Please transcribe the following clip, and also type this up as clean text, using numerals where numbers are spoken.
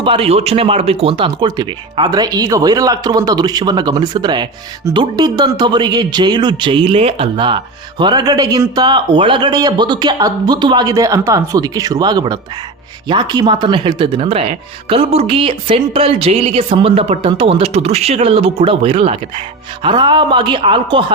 ಬಾರಿ ಯೋಚನೆ ಮಾಡಬೇಕು ಅಂತ ಅಂದ್ಕೊಳ್ತೀವಿ. ಆದ್ರೆ ಈಗ ವೈರಲ್ ಆಗ್ತಿರುವಂಥ ದೃಶ್ಯವನ್ನ ಗಮನಿಸಿದ್ರೆ ದುಡ್ಡಿದ್ದಂಥವರಿಗೆ ಜೈಲು ಜೈಲೇ ಅಲ್ಲ, ಹೊರಗಡೆಗಿಂತ ಒಳಗಡೆಯ ಬದುಕೆ ಅದ್ಭುತವಾಗಿದೆ ಅಂತ ಅನ್ಸೋದಿಕ್ಕೆ ಶುರುವಾಗಿಬಿಡುತ್ತೆ. ಯಾಕೆ ಈ ಮಾತನ್ನ ಹೇಳ್ತಾ ಇದ್ದೀನಿ ಅಂದ್ರೆ, ಕಲಬುರ್ಗಿ ಸೆಂಟ್ರಲ್ ಜೈಲಿಗೆ ಸಂಬಂಧಪಟ್ಟಂತ ಒಂದಷ್ಟು ದೃಶ್ಯಗಳೆಲ್ಲವೂ ಕೂಡ ವೈರಲ್ ಆಗಿದೆ. ಆರಾಮಾಗಿ ಆಲ್ಕೋಹಾಲ್.